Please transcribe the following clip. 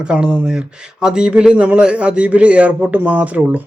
കാണുന്നത്. ആ ദ്വീപിൽ ആ ദ്വീപിൽ എയർപോർട്ട് മാത്രമേ ഉള്ളൂ.